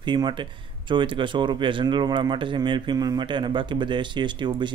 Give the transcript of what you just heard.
Fee માટે જોઈએ તો કે 100 રૂપિયા જનરલવાળા માટે છે, મેલ ફિમેલ માટે, અને બાકી બધા SC, ST, OBC.